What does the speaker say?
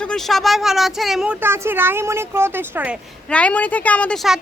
করি সবাই ভালো আছেন। এই মুহূর্তে আছি রাহিমণি ক্লথ স্টোরে। রাহিমণি থেকে আমাদের সাথে।